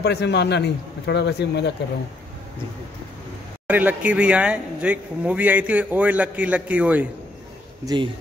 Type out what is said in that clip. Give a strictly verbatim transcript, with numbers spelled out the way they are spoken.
पर इसमें मानना नहीं, मैं थोड़ा वैसे मजाक कर रहा हूँ जी। हमारे लक्की भी आए, जो एक मूवी आई थी ओए लक्की लक्की ओए जी।